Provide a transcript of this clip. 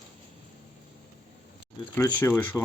Відключили.